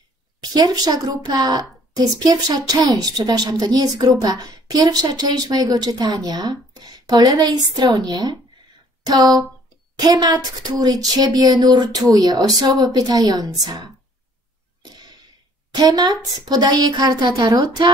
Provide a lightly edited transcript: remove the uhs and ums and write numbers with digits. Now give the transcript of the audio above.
Pierwsza grupa, to jest pierwsza część, przepraszam, to nie jest grupa, pierwsza część mojego czytania po lewej stronie to temat, który Ciebie nurtuje, osoba pytająca. Temat podaje karta Tarota.